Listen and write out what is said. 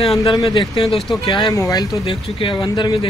अंदर में देखते हैं दोस्तों क्या है। मोबाइल तो देख चुके हैं, अब अंदर में।